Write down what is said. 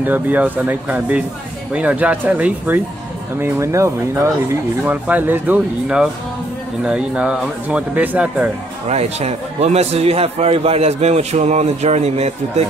NWO, so I know he kind of busy. But, you know, Josh Taylor, he free. I mean, whenever, you know, if you want to fight, let's do it, you know. You know, I just want the best out there. Right, champ. What message you have for everybody that's been with you along the journey, man, through thick